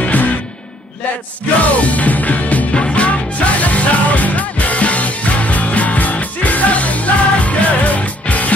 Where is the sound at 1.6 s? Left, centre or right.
Left.